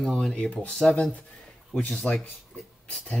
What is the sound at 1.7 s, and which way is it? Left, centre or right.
Speech, left.